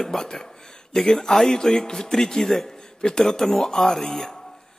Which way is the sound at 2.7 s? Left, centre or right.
Left.